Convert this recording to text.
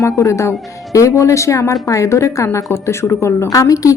করে দাও। এই বলে সে আমার পায়ে ধরে কান্না করতে শুরু করলো। আমি কি